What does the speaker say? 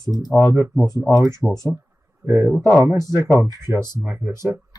A4 mi olsun, A3 mü olsun? Bu tamamen size kalmış bir şey aslında arkadaşlar.